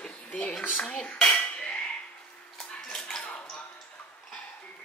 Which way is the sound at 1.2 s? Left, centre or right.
Left.